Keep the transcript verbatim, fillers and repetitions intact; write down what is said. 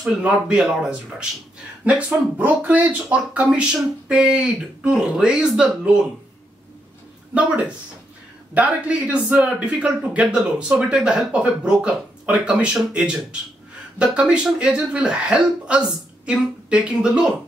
Will not be allowed as deduction. Next one, brokerage or commission paid to raise the loan. Nowadays, directly it is uh, difficult to get the loan. So we take the help of a broker or a commission agent. The commission agent will help us in taking the loan.